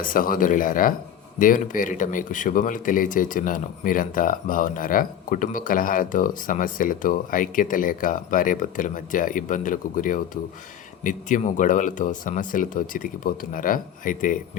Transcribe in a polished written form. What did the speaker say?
సహోదరులారా, దేవుని పేరిట మీకు శుభములు తెలియచేస్తున్నాను. మీరంతా బాగున్నారా? కుటుంబ కలహాలతో, సమస్యలతో, ఐక్యత లేక భార్యాభర్తల మధ్య ఇబ్బందులకు గురి అవుతూ నిత్యము గొడవలతో, సమస్యలతో చితికిపోతున్నారా? అయితే.